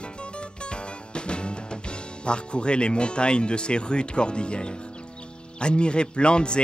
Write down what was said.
Parcourez les montagnes de ces rudes cordillères. Admirez plantes et